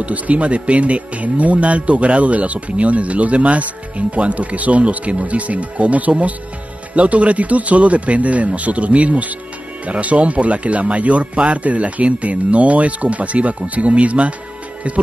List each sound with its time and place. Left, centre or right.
0.0 s speech: right